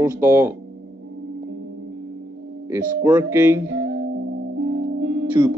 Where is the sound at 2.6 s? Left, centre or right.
Centre.